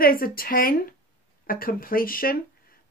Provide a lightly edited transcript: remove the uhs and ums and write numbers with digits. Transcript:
There's a 10, a completion.